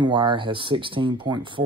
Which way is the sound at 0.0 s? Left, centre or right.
Centre.